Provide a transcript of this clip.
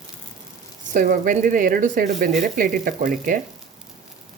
So ಇವಾಗ ಬೆಂದಿದೆ, ಎರಡು ಸೈಡು ಬೆಂದಿದೆ. ಪ್ಲೇಟಿಗೆ ತಕ್ಕೊಳ್ಳಿಕ್ಕೆ.